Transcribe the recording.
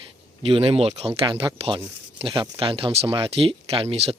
อยู่ในโหมดของการพักผ่อนนะครับ การทำสมาธิการมีส